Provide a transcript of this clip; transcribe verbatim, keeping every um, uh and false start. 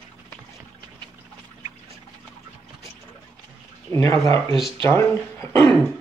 Now that is done.